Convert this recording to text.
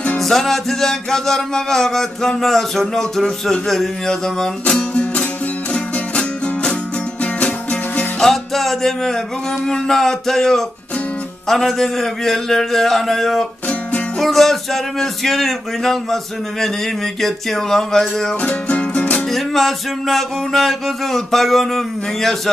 Занатиден казармагъа къайтгъанда, шонда олтуруп сёзлерим язаман. Ата деме, бугюн мунда ата ёкъ. Ана деме, бу ерлерде ана ёкъ. Къурдашларым эсгерип къыйналмасын, мени йимик гетген улан къайда ёкъ. Инбашымда къувнай къызыл погонум, минг яша.